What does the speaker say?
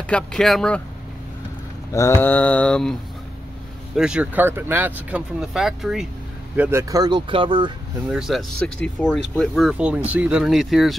Backup camera. There's your carpet mats that come from the factory. You got that cargo cover, and there's that 60-40 split rear folding seat underneath here.